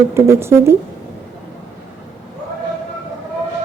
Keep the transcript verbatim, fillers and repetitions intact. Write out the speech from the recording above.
একটু দেখিয়ে দিই।